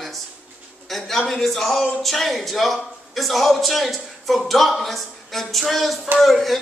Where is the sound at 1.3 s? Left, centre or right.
Centre.